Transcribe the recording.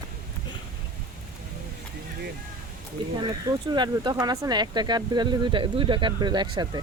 এখানে প্রচুর কাঠবিড়ালি। তখন আছে না একটা কাঠবিড়ালি দুইটা দুইটা কাঠবিড়ালি একসাথে।